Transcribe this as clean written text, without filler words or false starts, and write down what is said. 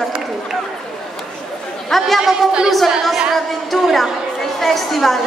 Anche tu. Abbiamo concluso la nostra avventura nel festival.